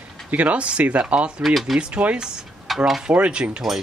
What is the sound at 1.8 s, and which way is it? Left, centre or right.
Speech, right.